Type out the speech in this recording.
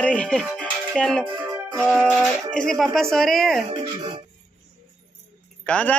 रही है पियानो। और इसके पापा सो रहे हैं। कहाँ जा?